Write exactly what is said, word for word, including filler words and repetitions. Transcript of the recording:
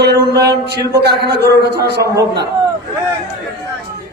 উন্নয়ন শিল্প কারখানা গড়ে ওঠা ছাড়া সম্ভব না।